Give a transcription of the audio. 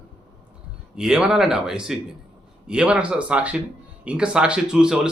ఏమనాలండి ఆ వైసీపీని? ఏమనాలి సాక్షిని? ఇంకా సాక్షి చూసేవాళ్ళు.